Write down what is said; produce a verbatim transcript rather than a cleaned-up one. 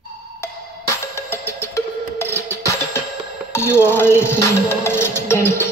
You are listening M.